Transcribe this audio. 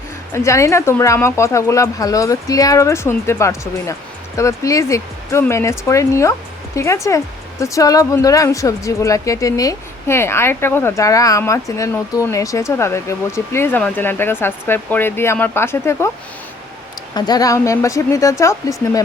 জানি না তোমরা আমার কথাগুলো ভালোভাবে ক্লিয়ারভাবে শুনতে পারছো কি না, তবে প্লিজ একটু ম্যানেজ করে নিও, ঠিক আছে? তো চলো বন্ধুরা, আমি সবজিগুলো কেটে নিই। হ্যাঁ, আরেকটা কথা, যারা আমার চ্যানেল নতুন এসেছো তাদেরকে বলছি প্লিজ আমার চ্যানেলটাকে সাবস্ক্রাইব করে দিয়ে আমার পাশে থেকো। আর যারা আমার মেম্বারশিপ নিতে চাও প্লিজ।